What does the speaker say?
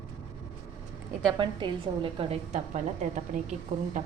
इथे आपण तेल ठेवलं कढईत तापायला, त्यात आपण एक एक करून टाकू.